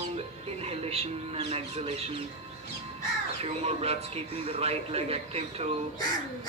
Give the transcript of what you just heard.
Inhalation and exhalation. A few more breaths, keeping the right leg active too.